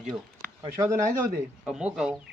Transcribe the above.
જો. કશો તો નહીં જવું તે. હવે હું કહું.